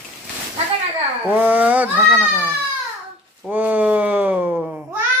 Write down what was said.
ও ঝাঁকা নাকা। ও।